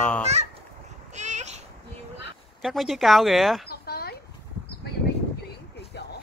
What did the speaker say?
Cắt mấy trái cao kìa. Không tới. Bây giờ phải chuyển chỗ.